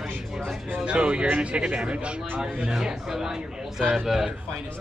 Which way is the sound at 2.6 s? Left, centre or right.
Centre.